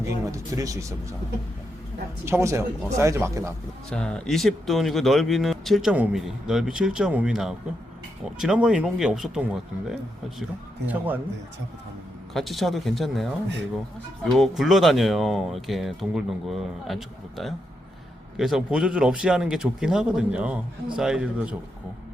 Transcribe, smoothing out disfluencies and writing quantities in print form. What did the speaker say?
고객님한테 드릴 수 있어, 무상. 차보세요. 사이즈 맞게 나왔거든. 자, 20돈이고 넓이는 7.5mm, 넓이 7.5mm 나왔고요. 지난번에 이런 게 없었던 것 같은데 파츠가 차고 왔네? 네, 차고 다니는. 같이 차도 괜찮네요. 그리고 요 굴러다녀요. 이렇게 동글동글. 안쪽 볼까요? 그래서 보조줄 없이 하는 게 좋긴 하거든요. 사이즈도 좋고.